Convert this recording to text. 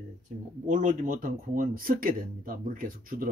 지금 올라오지 못한 콩은 썩게 됩니다. 물을 계속 주더라도.